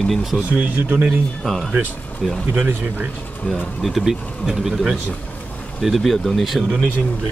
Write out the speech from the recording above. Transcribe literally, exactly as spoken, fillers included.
So So you donating Ah. breast. Yeah. You donate your breast. Yeah, little bit, little bit the breast. Donation, little bit of donation. You donation breast.